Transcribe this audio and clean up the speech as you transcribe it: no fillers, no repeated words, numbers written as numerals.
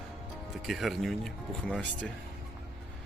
Такі гарнюні, пухнасті.